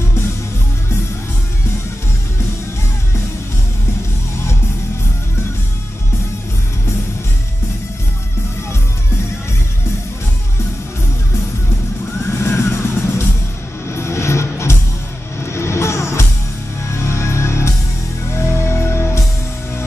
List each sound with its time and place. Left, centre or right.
12.3 s music: left